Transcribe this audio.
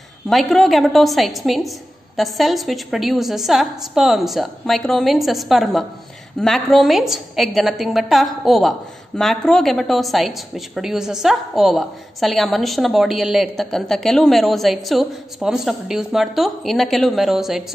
Microgametocytes means the cells which produces sperms. Micro means sperm, macro means egg, nothing but ova. Macrogametocytes which produces ova. So ಅಲ್ಲಿಗೆ ಆ ಮನುಷ್ಯನ ಬಾಡಿಯಲ್ಲೇ ಇರ್ತಕ್ಕಂಥ ಕೆಲವು ಮೆರೋಸೈಟ್ಸು ಸ್ಪರ್ಮ್ಸ್ನ produce ಮಾಡ್ತು, ಇನ್ನು ಕೆಲವು ಮೆರೋಸೈಟ್ಸು.